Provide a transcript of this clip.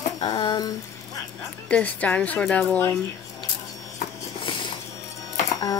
This Dinosaur Devil.